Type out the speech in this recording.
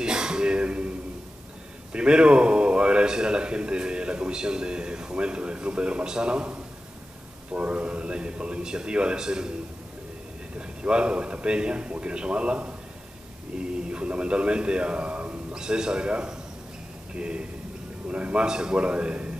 Primero agradecer a la gente de la Comisión de Fomento del Club Pedro Marzano por la iniciativa de hacer este festival o esta peña, como quieran llamarla, y fundamentalmente a César acá, que una vez más se acuerda de